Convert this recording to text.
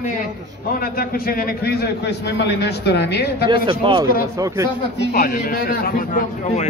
Ona takmičenja, ne kvizove koje smo imali nešto ranije, tako da ćemo uskoro saznati i imena. Znači, ovo je.